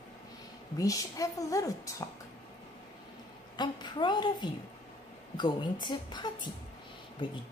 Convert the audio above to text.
We should have a little talk. I'm proud of you going to a party where you